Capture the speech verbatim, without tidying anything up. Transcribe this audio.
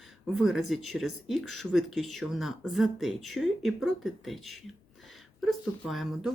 Виразіть через х швидкість човна за течією і проти течії. Приступаємо до